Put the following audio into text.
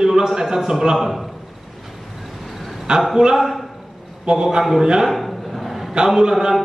15 ayat 1 sampai 8. Akulah pokok anggurnya, kamulah.